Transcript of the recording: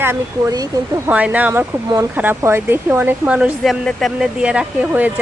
আমি করি কিন্তু হয় না, আমার খুব মন খারাপ হয়। দেখি অনেক মানুষ যেমনে তেমনে দিয়ে রাখে, হয়ে যায়।